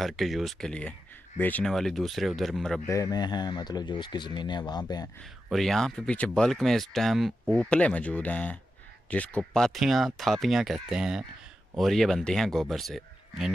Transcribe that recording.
घर के यूज़ के लिए। बेचने वाली दूसरे उधर मुरब्बे में हैं, मतलब जो उसकी ज़मीनें हैं वहाँ पे हैं। और यहाँ पे पीछे बल्क में इस टाइम उपले मौजूद हैं, जिसको पाथियाँ थापियाँ कहते हैं, और ये बनती हैं गोबर से।